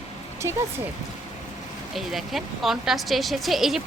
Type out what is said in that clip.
ঠিক আছে? এই যে দেখেন, কন্ট্রাস্টে এসেছে। এই যে।